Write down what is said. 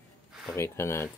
Pakita natin.